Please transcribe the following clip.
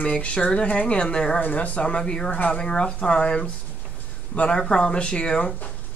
Make sure to hang in there. I know some of you are having rough times, but I promise you,